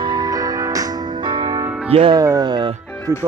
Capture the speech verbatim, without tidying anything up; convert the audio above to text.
Yeah, free.